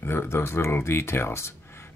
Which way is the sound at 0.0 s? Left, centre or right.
Left.